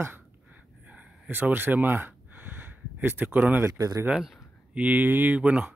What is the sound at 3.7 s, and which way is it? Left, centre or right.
Speech, right.